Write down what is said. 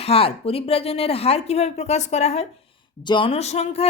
হার, পরিব্রাজনের হার কিভাবে প্রকাশ করা হয়? জনসংখ্যা।